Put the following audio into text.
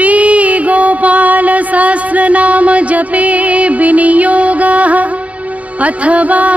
श्री गोपाल सहस्रनाम जपे विनियोगः। अथवा।